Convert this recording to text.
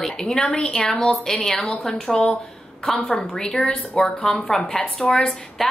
And you know how many animals in animal control come from breeders or come from pet stores?